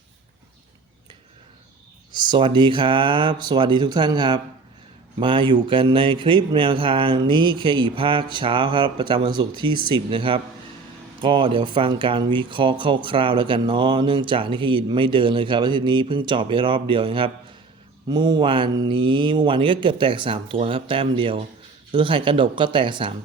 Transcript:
สวัสดีครับ สวัสดีทุกท่านครับ มาอยู่กันในคลิปแนวทางนิเคอิภาคเช้าครับ ประจำวันศุกร์ที่ 10 นะครับ ก็เดี๋ยวฟังการวิเคราะห์คร่าวๆแล้วกันเนาะเนื่องจากนิเคอิไม่เดินเลยครับอาทิตย์นี้เพิ่งเจาะไปรอบเดียวนะครับ เมื่อวานนี้ก็เกือบแตก 3 ตัวนะครับ แต้มเดียวหรือใครกระดกก็แตก 3